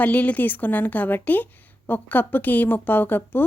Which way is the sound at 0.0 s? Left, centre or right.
Centre.